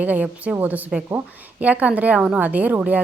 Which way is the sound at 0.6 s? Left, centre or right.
Right.